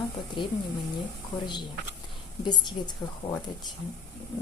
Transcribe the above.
Потрібні мені коржі. Бісквіт виходить.